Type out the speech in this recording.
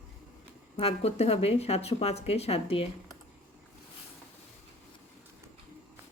ভাগ করতে হবে 705কে 7 দিয়ে।